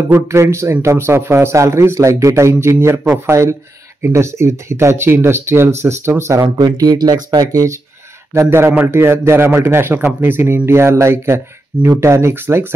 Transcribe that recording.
Good trends in terms of salaries, like data engineer profile with Hitachi Industrial Systems around 28 lakhs package. Then there are multinational companies in India like Nutanix, like